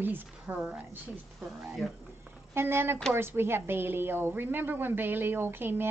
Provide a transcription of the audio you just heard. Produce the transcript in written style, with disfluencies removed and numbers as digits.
He's purring. She's purring. Yep. And then, of course, we have Bailio. Remember when Bailio came